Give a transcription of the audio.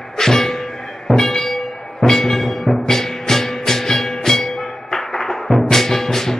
(no speech)